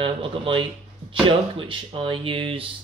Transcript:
I've got my jug, which I use.